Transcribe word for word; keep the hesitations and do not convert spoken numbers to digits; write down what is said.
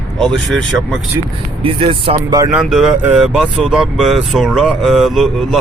Alışveriş yapmak için. Biz de San Bernardo ve e, Basso'dan e, sonra e,